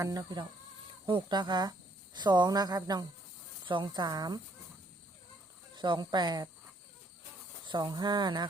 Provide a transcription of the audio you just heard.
นะพี่น้อง6นะคะ2นะคะพี่น้อง23 28 25นะ